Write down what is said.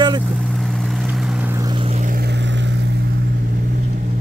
عليكم.